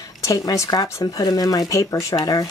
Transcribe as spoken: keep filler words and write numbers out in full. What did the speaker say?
Take my scraps and put them in my paper shredder.